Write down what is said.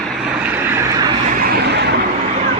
(no speech)